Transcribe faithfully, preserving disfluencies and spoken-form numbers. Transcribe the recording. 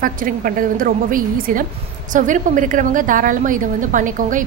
Manufacturing பண்ணுறது வந்து ரொம்பவே ஈஸி தான். ஸோ விருப்பம் இருக்கிறவங்க தாராளமாக இதை வந்து பண்ணிக்கோங்க.